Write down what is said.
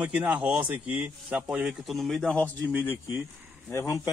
Aqui na roça aqui, já pode ver que eu tô no meio da roça de milho aqui, né? Vamos